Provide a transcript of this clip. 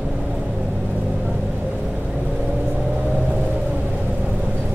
(no speech)